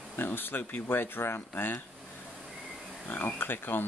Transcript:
Little slopey wedge ramp there. That'll click on